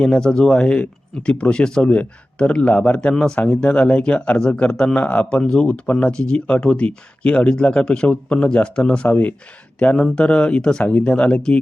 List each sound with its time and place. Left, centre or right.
0.0 s speech: centre
4.9 s speech: left
9.0 s speech: left
9.7 s speech: left